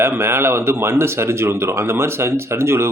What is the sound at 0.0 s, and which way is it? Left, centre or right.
Speech, right.